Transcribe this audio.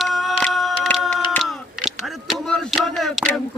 আরে তোমার সনে প্রেম।